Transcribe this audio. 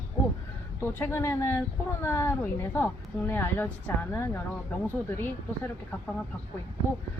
또 최근에는 코로나로 인해서 국내에 알려지지 않은 여러 명소들이 또 새롭게 각광을 받고 있고.